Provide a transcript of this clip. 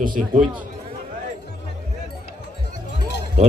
Circuito.